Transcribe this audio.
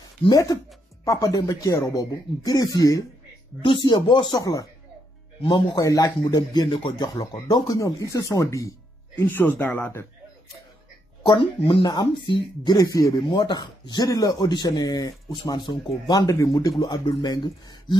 Maître Papa Demba Thiero boobu greffier, dossier boo soxla moom nga koy laaj, mu dem génne ko jox la ko. Donc ñoom, ils se sont dit une chose dans la tête: kon mën na am si greffier bi. Moo tax jeudi la auditionné Ousmane Sonko, vendredi mu déglu Abdoul Mbengue.